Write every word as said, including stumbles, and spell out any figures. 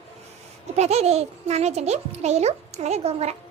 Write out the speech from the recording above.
ఇప్పుడైతే ఇది non veg అండి, రొయ్యలు అలాగే గోంగూర.